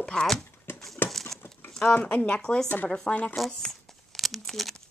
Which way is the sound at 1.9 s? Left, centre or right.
Left.